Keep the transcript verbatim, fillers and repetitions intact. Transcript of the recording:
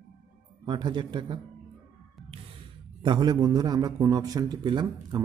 আট হাজার টাকা। তাহলে বন্ধুরা, আমরা কোন অপশানটি পেলাম? আমরা।